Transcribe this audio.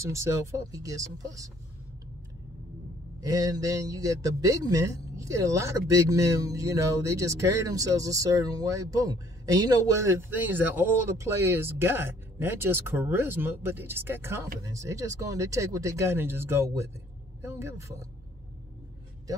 Himself up, he gets some pussy. And then you get the big men. You get a lot of big men, you know, they just carry themselves a certain way. Boom. And you know what are the things that all the players got? Not just charisma, but they just got confidence. They just going to take what they got and just go with it. They don't give a fuck. They